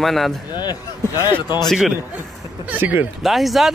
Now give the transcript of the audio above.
Mais nada. Já era, toma. Segura. Segura. Dá risada.